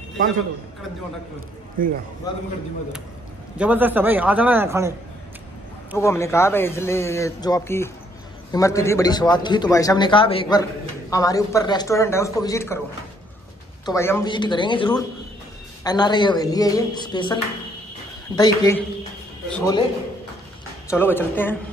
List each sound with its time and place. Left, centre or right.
1.8 s a man's voice: right
2.3 s a man's voice: centre
3.5 s a man's voice: centre
5.9 s a man's voice: centre
13.8 s a man's voice: centre
20.9 s a man's voice: centre